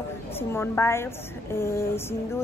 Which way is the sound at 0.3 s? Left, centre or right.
Centre.